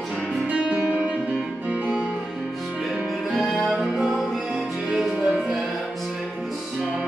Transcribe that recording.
Spin me down along the edges, let them sing the song.